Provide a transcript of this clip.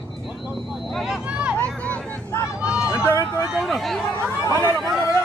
Vente, vente, vente, uno. Mándalo, mándalo.